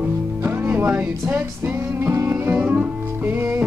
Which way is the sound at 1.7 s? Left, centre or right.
Right.